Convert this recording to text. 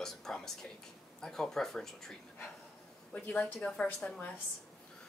Wasn't promised cake. I call preferential treatment. Would you like to go first then, Wes?